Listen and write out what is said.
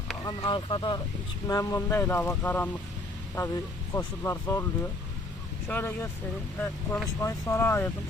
Arkada hiç memnun değil, hava karanlık. Tabi koşullar zorluyor. Şöyle göstereyim. Evet, konuşmayı sona ayırdım.